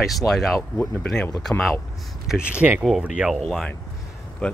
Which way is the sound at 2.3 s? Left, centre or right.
Centre.